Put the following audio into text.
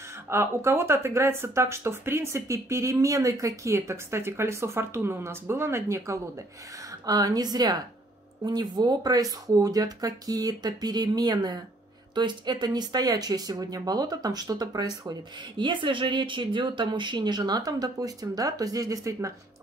У кого-то отыграется так, что в принципе перемены какие-то. Кстати, колесо фортуны у нас было на дне колоды. Не зря. У него происходят какие-то перемены. То есть это не стоячее сегодня болото, там что-то происходит. Если же речь идет о мужчине женатом, допустим, да, то здесь действительно